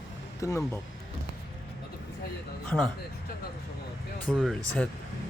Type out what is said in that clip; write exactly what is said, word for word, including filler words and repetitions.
뜯는 법. 하나, 둘, 셋.